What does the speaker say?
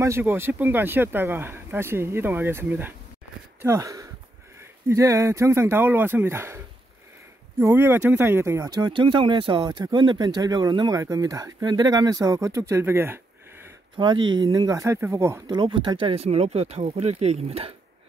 마시고 10분간 쉬었다가 다시 이동하겠습니다. 자, 이제 정상 다 올라왔습니다. 요 위에가 정상이거든요. 저 정상으로 해서 저 건너편 절벽으로 넘어갈 겁니다. 그럼 내려가면서 그쪽 절벽에 도라지 있는가 살펴보고 또 로프 탈 자리 있으면 로프도 타고 그럴 계획입니다.